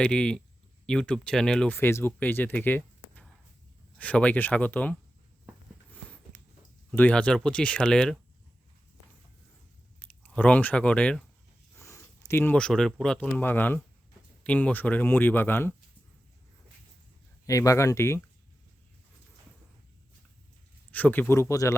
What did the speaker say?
Diary YouTube channel ও Facebook পেজে থেকে সবাইকে স্বাগতম। 2025 সালের রংসাগরের 3 বছরের পুরাতন বাগান, 3 বছরের মুড়ি বাগান। এই বাগানটি সখীপুর উপজেলা।